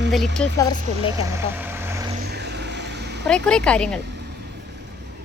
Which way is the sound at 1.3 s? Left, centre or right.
Centre.